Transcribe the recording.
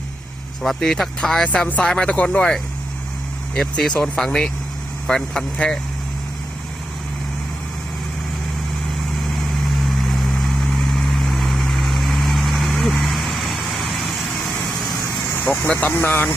สวัสดีทักทายแซมซ้ายมาทุกคนด้วย FC โซนฝั่งนี้ แฟนพันธ์แท้ ตกในตำนาน